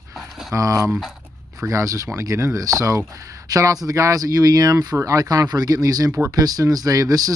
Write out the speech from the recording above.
For guys just want to get into this. So shout out to the guys at UEM for Icon for getting these import pistons. This